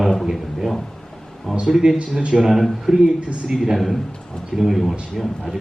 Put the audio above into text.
보겠는데요. Solid Edge에서 지원하는 Create 3D라는 기능을 이용하시면 아주